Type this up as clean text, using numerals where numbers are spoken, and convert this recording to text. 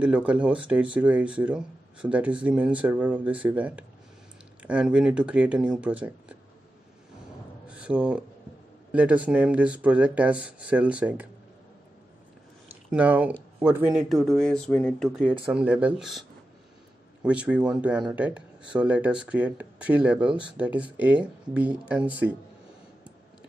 The localhost 8080, so that is the main server of the CVAT, and we need to create a new project. So let us name this project as CellSeg. Now what we need to do is we need to create some labels which we want to annotate. So let us create three labels, that is A, B and C.